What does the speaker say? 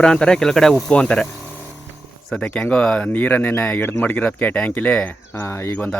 ಅಂತಾರೆ, ಕೆಲ ಕಡೆ ಉಪ್ಪು ಅಂತಾರೆ. ಸದ್ಯಕ್ಕೆ ಹೆಂಗೋ ನೀರನ್ನೇನೆ ಹಿಡ್ದು ಮಡಗಿರೋದಕ್ಕೆ ಟ್ಯಾಂಕಿಲಿ ಈಗ ಒಂದು.